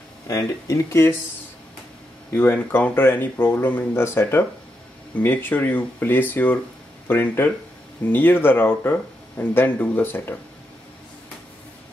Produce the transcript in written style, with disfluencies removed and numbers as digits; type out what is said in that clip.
And in case you encounter any problem in the setup, make sure you place your printer near the router and then do the setup.